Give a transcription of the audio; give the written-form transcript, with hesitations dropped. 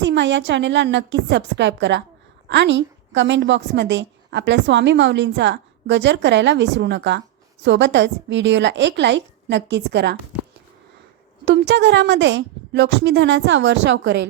सीमा या चॅनेलला नक्कीच सबस्क्राईब करा आणि कमेंट बॉक्समध्ये आपल्या स्वामी माऊलींचा गजर करायला विसरू नका. सोबतच व्हिडिओला एक लाईक नक्कीच करा. तुमच्या घरामध्ये लक्ष्मीधनाचा वर्षाव करेल.